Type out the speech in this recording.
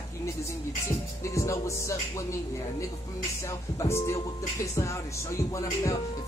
You niggas in your teeth. Niggas know what's up with me. Yeah, nigga from the south, but I still whip the pistol out and show you what I'm about. If